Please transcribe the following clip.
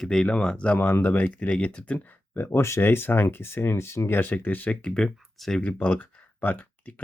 ki değil ama zamanında belki dile getirdin ve o şey sanki senin için gerçekleşecek gibi sevgili balık. Bak, dikkat.